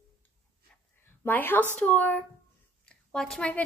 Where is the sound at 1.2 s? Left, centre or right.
Left.